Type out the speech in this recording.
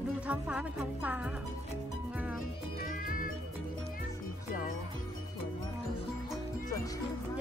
ดูท้องฟ้าเป็นท้องฟ้า งาม สีเขียวสวยมาก สดชื่น